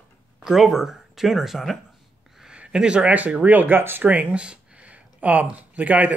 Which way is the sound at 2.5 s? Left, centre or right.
Centre.